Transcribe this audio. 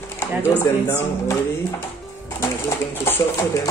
We wrote them down already. We are just going to shuffle them.